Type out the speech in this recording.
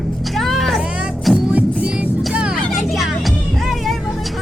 1 2 3 4। এই।